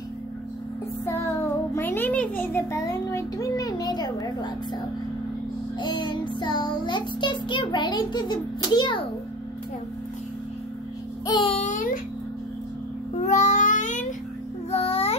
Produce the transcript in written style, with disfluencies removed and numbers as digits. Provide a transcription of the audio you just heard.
So my name is Isabella and we're doing another Roblox. So let's just get right into the video. In run, look.